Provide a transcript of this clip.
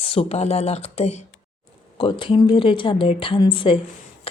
सुपाला लागते. कोथिंबिरीच्या देठांचे.